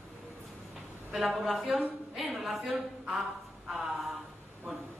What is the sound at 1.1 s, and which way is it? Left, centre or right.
Speech, centre.